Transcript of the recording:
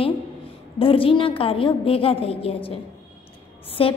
દરજીના કાર્યો ભેગા થઈ ગયા છે.